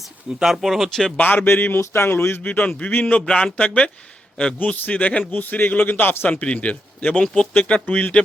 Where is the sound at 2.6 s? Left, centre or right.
Left.